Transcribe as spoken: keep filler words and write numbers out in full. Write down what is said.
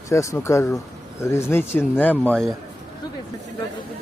Чесно кажу, різниці немає.